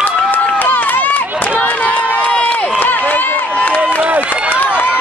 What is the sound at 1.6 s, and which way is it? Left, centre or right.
Run, left.